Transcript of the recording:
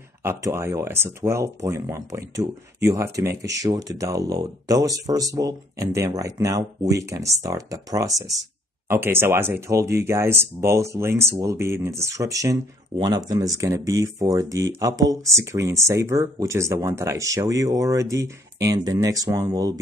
up to iOS 12.1.2. You have to make sure to download those first of all, and then right now we can start the process. Okay, so as I told you guys, both links will be in the description. One of them is going to be for the Apple Screensaver, which is the one that I show you already, and the next one will